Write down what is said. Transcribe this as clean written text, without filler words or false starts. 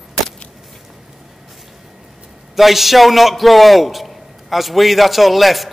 They shall not grow old, as we that are left.